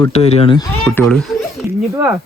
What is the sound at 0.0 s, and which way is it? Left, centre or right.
Speech, centre.